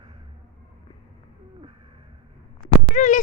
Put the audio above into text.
Literally.